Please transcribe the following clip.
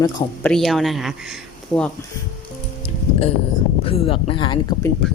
ของเปรี้ยวนะคะ พวก เผือกนะคะอันนี้ก็เป็นเผือก